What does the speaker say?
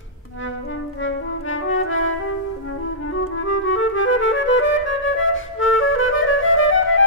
(no speech)